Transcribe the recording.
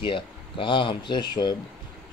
किया। कहा, हमसे।